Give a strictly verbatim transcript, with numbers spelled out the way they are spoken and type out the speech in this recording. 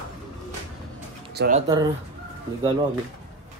चला तर निघालो आम्ही.